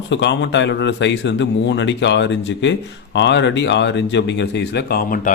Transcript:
So common டாய்லெட்டோட size வந்து 3 அடிக்கு 6 இன்ச்சுக்கு 6 அடி 6 இன்ச்சு அப்படிங்கிற சைஸில் காமன்.